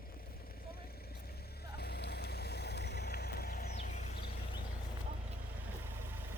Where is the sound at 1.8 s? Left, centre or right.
Left.